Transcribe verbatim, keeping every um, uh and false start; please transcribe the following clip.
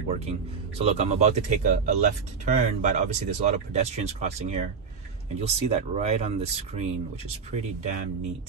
Working. So look, I'm about to take a, a left turn, but obviously there's a lot of pedestrians crossing here, and you'll see that right on the screen, which is pretty damn neat.